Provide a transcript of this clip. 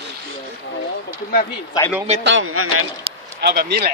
ขอบคุณมากพี่ สายลงไม่ต้องว่างั้น เอาแบบนี้แหละ